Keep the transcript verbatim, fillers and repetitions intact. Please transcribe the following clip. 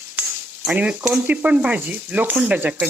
आणि मी कोणती पण भाजी लोखंडाच्या.